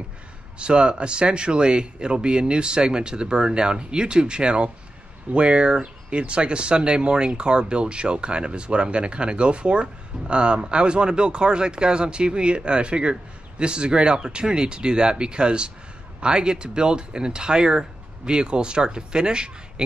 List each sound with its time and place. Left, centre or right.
0.6 s speech: right